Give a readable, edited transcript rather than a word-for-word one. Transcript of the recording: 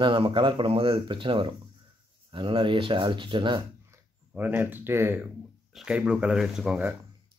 நம்ம கலர் பண்ணும்போது அது பிரச்சனை வரும். அதனால் லேசாக அழிச்சிட்டேன்னா உடனே எடுத்துகிட்டு sky blue colour எடுத்துக்கோங்க.